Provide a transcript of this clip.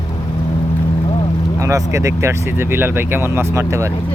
আমরা আজকে দেখতে আসছি যে বিলাল ভাই কেমন মাছ মারতে পারে।